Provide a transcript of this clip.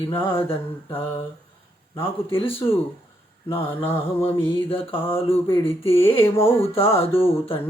నాదంట. నాకు తెలుసు, నా నామ మీద కాలు పెడితే ఏమవుతాదో.